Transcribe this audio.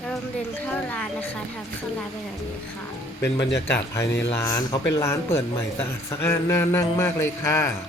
เริ่มเดินเข้าร้านนะคะ ทางเข้าร้านเป็นแบบนี้ค่ะ เป็นบรรยากาศภายในร้านเขาเป็นร้านเปิดใหม่สะอาดสะอ้านน่านั่งมากเลยค่ะ